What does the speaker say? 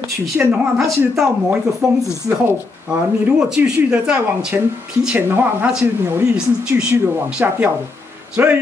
曲线的话，它其实到某一个峰值之后啊，你如果继续的再往前提前的话，它其实扭力是继续的往下掉的。所以。